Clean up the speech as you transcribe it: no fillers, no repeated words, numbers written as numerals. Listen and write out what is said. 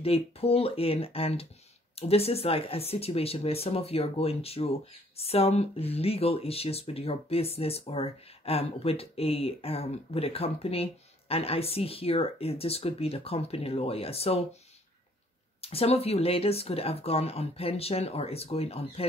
They pull in, and this is like a situation where some of you are going through some legal issues with your business or with a company. And I see here, this could be the company lawyer. So some of you ladies could have gone on pension or is going on pension.